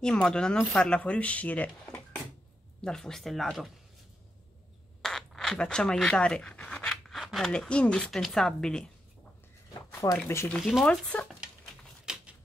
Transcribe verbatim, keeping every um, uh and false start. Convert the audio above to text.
In modo da non farla fuoriuscire dal fustellato. Ci facciamo aiutare dalle indispensabili forbici di Tim Holtz.